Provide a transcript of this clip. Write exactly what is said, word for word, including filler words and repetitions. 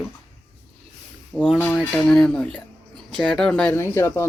ഓണമായിട്ട് അങ്ങനെയൊന്നുമില്ല. ചേട്ടൻ ഉണ്ടായിരുന്നെങ്കിൽ ചിലപ്പോൾ.